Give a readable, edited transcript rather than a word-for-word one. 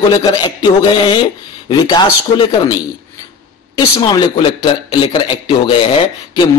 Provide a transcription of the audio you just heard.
को लेकर एक्टिव हो गए हैं, विकास को लेकर नहीं। इस मामले को लेकर एक्टिव हो गए हैं कि।